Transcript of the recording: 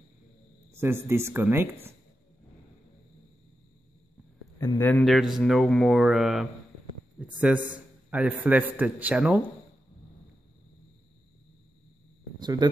It says disconnect. And then there's no more, it says I have left the channel. So that